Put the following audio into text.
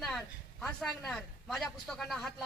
हा सांगणार, माझ्या पुस्तकांना हात.